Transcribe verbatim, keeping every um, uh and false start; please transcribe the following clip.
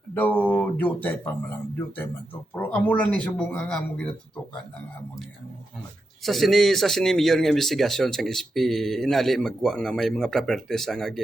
Daw duty pa man lang, duty man to. Pero amo lang ni subong ang amo ginatutukan ang amo ni ang Sa sini sa sini, Mayor, nga investigasyon sang S P, inali magwa nga may mga properties ang.